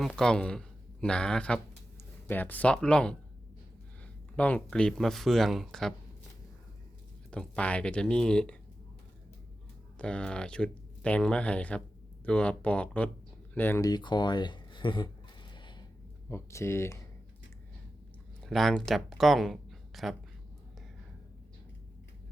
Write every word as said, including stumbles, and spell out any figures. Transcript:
กล้องหนาครับ แบบเซาะร่อง ร่องกลีบมะเฟืองครับ ตรงปลายก็จะมี ชุดแต่งมาให้ครับ ตัวปอกลดแรง recoil โอเค รางจับกล้องครับ